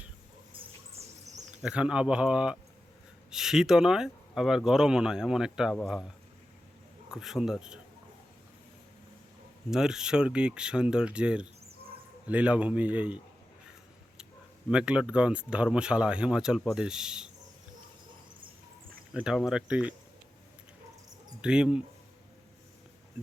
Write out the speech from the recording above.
এখন আবহাওয়া শীতও নয় আবার গরমও নয়, এমন একটা আবহাওয়া, খুব সুন্দর নৈসর্গিক সৌন্দর্যের লীলাভূমি এই ম্যাকলডগঞ্জ ধর্মশালা, হিমাচল প্রদেশ। এটা আমার একটি ড্রিম।